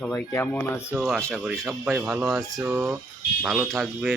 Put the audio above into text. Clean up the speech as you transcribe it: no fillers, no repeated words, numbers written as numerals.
সবাই কেমন আছো? আশা করি সবাই ভালো আছো, ভালো থাকবে।